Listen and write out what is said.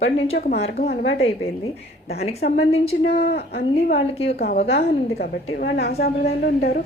ఎప్పటి నుంచో ఒక మార్గం అలవాటు అయిపోయింది. దానికి సంబంధించిన అన్ని వాళ్ళకి ఒక అవగాహన ఉంది కాబట్టి వాళ్ళు ఆ సాంప్రదాయంలో ఉంటారు.